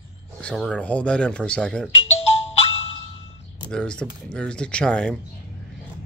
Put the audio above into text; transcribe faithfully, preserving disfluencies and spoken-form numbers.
So we're gonna hold that in for a second. There's the, there's the chime.